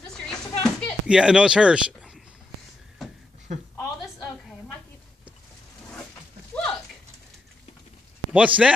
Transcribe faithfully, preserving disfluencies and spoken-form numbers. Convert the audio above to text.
Is this your Easter basket? Yeah, no, it's hers. All this? Okay, Mikey. Look! What's that?